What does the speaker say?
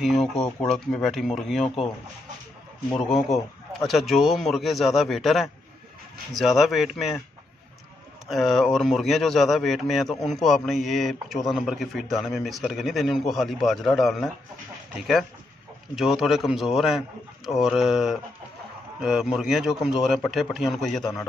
को, कुड़क में बैठी मुर्गियों को, मुर्गों को। अच्छा, जो मुर्गे ज़्यादा वेटर हैं, ज़्यादा वेट में हैं और मुर्गियाँ जो ज़्यादा वेट में हैं, तो उनको आपने ये 14 नंबर की फीड दाने में मिक्स करके नहीं देनी, उनको खाली बाजरा डालना है, ठीक है। जो थोड़े कमज़ोर हैं और मुर्गियाँ जो कमज़ोर हैं, पट्ठे पट्टियाँ, उनको ये दाना।